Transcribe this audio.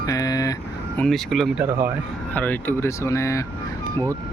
19 kilometre হয়। আৰু এইটো ব্ৰিজ মানে বহুত।